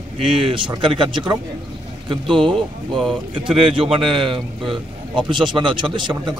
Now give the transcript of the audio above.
ଇଏ ସରକାରୀ କାର୍ଯ୍ୟକ୍ରମ, କିନ୍ତୁ ଏଥିରେ ଯେଉଁମାନେ ଅଫିସର୍ସ ମାନେ ଅଛନ୍ତି, ସେମାନେ ତାଙ୍କ।